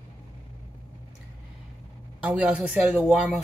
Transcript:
And we also sell the warmer